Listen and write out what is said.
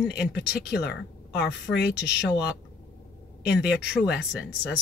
In particular, are afraid to show up in their true essence as